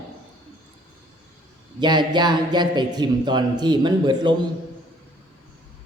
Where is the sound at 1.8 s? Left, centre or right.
Centre.